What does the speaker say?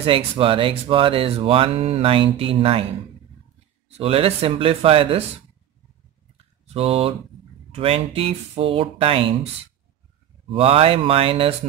X bar? X bar is 199. So let us simplify this. So 24 times y minus